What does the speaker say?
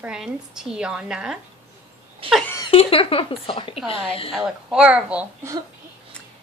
Friends, Tiana. I'm sorry. Hi, I look horrible.